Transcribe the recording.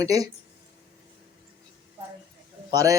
ఏమిటి?